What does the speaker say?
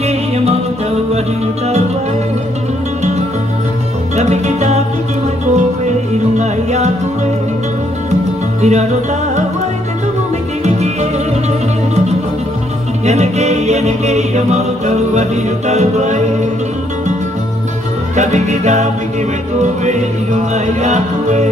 Ia mau taua hiu taua e. Ka piki tāpiki mai koe i runga i a koe. I raro tāua i te tumu mikimiki e. Ia neke, ia neke, ia mau taua hiu taua e. Ka piki tāpiki mai koe i runga i a koe.